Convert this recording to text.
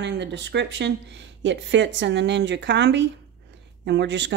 In the description, it fits in the Ninja Combi, and we're just